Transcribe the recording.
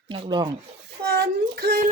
นักร้อง ฝันเคย